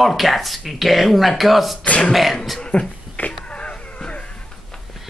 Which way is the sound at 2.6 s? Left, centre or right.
Left.